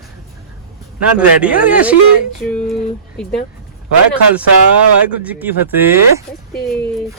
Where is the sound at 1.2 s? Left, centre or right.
Centre.